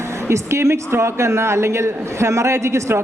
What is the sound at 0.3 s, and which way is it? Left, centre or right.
A man's voice, right.